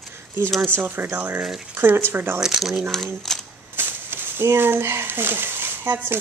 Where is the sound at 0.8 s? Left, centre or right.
Right.